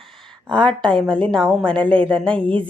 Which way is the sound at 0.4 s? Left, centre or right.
Centre.